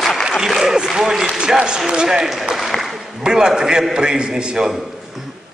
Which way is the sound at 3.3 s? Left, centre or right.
Centre.